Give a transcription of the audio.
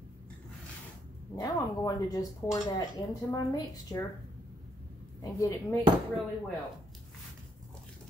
Now I'm going to just pour that into my mixture and get it mixed really well.